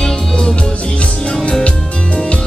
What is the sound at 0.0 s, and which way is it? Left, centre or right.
Music, left.